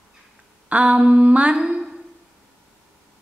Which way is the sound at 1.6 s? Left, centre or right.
Centre.